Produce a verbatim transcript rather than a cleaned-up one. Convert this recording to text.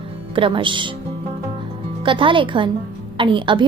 क्रमश. कथालेखन आणि अभि.